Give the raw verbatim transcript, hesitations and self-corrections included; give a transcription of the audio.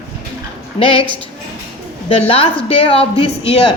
Next, the last day of this year.